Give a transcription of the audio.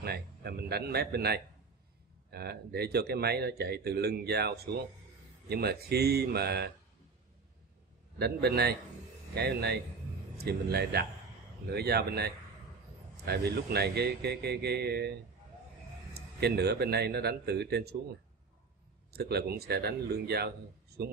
Này là mình đánh mép bên này để cho cái máy nó chạy từ lưng dao xuống. Nhưng mà khi mà đánh bên này, cái bên này thì mình lại đặt nửa dao bên này, tại vì lúc này cái nửa bên này nó đánh từ trên xuống này, tức là cũng sẽ đánh lưng dao xuống.